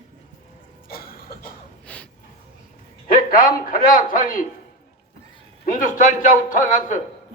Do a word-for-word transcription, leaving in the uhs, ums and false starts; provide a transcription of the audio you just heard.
हे काम खऱ्या अर्थाने हिंदुस्थानच्या उत्थानाचं.